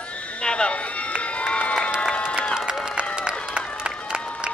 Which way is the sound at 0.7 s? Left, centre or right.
Left.